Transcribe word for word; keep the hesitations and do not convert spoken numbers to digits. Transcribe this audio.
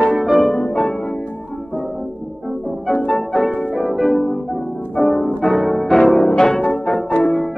(no speech)